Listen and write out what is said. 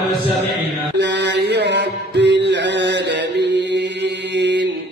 مسامعنا. لله رب العالمين.